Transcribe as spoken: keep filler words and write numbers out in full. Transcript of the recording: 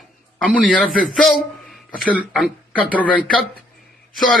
Amuni yɛrɛ fait fewu parce que en quatre-vingt-quatre soir.